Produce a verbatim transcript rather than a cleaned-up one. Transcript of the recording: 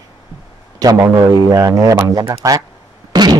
Cho mọi người nghe bằng danh phát phát.